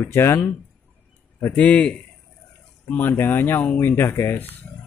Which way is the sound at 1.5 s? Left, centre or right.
Left.